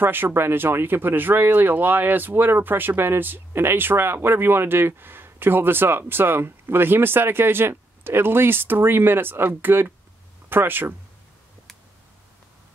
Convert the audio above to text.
Pressure bandage on. You can put Israeli, Elias, whatever pressure bandage, an ACE wrap, whatever you want to do to hold this up. So with a hemostatic agent, at least 3 minutes of good pressure.